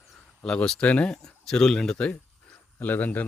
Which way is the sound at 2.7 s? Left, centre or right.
Left.